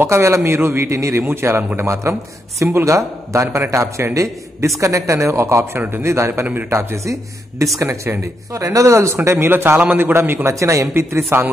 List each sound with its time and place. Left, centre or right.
0.0 s a man's voice: right
5.8 s a man's voice: right
9.8 s a man's voice: right
10.5 s a man's voice: right